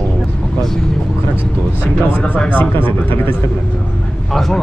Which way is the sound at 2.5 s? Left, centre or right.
Left.